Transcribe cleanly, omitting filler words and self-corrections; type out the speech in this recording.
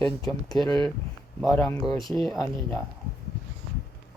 된 점괘를 말한 것이 아니냐.